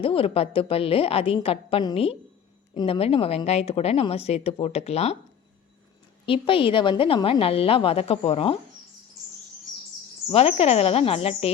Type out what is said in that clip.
ஒரு 10 பல் அதையும் கட் பண்ணி இந்த மாதிரி நம்ம வெங்காயத்து கூட நம்ம சேர்த்து போட்டுக்கலாம். இப்போ இதை வந்து நம்ம நல்லா வதக்க போகிறோம். வதக்கிறதுல தான் நல்லா.